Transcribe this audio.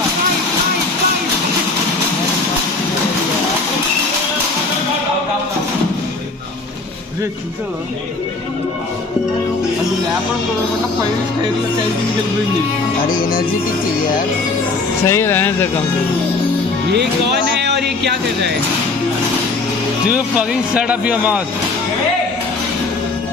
अरे చూసావా, అది లేపడం కుదరకుండా పైన స్టైల్ కిందకి వెళ్ళిపోయింది. अरे एनर्जेटिक चाहिए यार। सही रहने से कम से कम। ये कौन है और ये क्या कर रहा है? Do you fucking shut up your mouth.